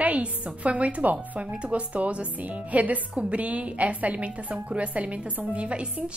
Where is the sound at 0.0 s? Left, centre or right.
Right.